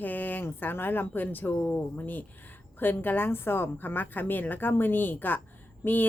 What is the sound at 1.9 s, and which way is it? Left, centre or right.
Speech, left.